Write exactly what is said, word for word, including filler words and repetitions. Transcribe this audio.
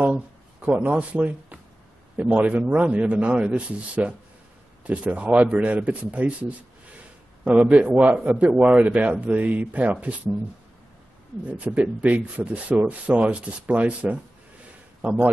Quite nicely. It might even run, you never know. This is uh, just a hybrid out of bits and pieces. I'm a bit a bit worried about the power piston. It's a bit big for this sort of size displacer. I might